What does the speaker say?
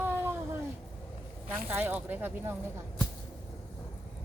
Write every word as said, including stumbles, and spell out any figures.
ย ล้างใจออกเลยค่ะพี่น้องนี่ค่ะ